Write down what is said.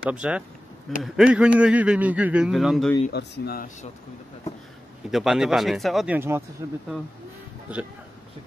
Dobrze? Ej, nie nagrywaj mnie, kurwa. Wyląduj Orsi na środku i do plecu. I do bany bany. To właśnie chcę odjąć mocy, żeby to... Że...